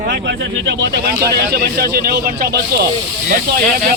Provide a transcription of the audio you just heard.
60, 65, 70, 72, 75, 80, 85, 90, 95, 200, 201.